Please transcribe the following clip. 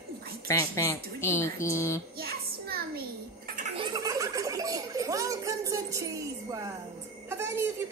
Like cheese, don't you, Matt? Yes, Mummy. Welcome to Cheese World. Have any of you